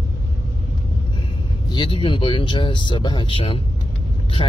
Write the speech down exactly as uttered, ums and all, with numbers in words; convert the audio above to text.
yedi gün boyunca sabah akşam.